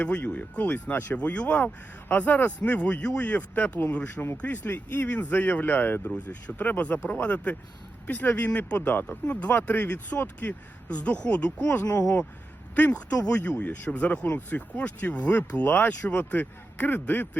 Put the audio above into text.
Воює. Колись наче воював, а зараз не воює в теплому зручному кріслі. І він заявляє, друзі, що треба запровадити після війни податок. Ну, 2-3% з доходу кожного тим, хто воює, щоб за рахунок цих коштів виплачувати кредити.